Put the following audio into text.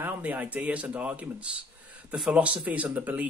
The ideas and arguments, the philosophies and the beliefs.